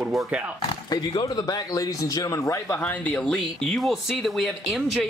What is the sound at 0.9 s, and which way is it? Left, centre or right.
Speech, left.